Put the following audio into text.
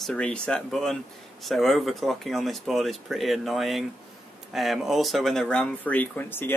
The reset button, so overclocking on this board is pretty annoying. Also, when the RAM frequency